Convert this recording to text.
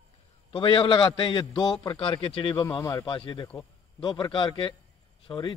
तो भाई अब लगाते हैं ये दो प्रकार के चिड़ी बम हमारे पास, ये देखो दो प्रकार के, सॉरी।